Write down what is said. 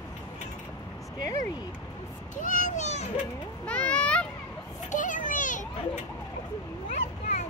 Scary. Scary. Yeah. Mom, scary.